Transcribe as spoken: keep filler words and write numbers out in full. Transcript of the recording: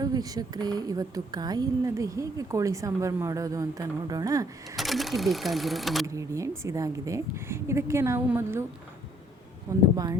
ವೀಕ್ಷಕರೇ, ಇವತ್ತು ಕಾಯಿ ಇಲ್ಲದೆ ಹೇಗೆ ಕೋಳಿ ಸಾಂಬಾರು ಮಾಡೋದು ಅಂತ ನೋಡೋಣ. ಅದಕ್ಕೆ ಬೇಕಾಗಿರೋ ಇಂಗ್ರೀಡಿಯೆಂಟ್ಸ್ ಇದಾಗಿದೆ. ಇದಕ್ಕೆ ನಾವು ಮೊದಲು ಒಂದು ಬಾಣಲೆ.